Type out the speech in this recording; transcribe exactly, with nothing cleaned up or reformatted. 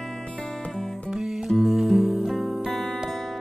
Believe.